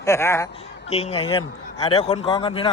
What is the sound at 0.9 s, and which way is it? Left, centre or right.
Speech, centre.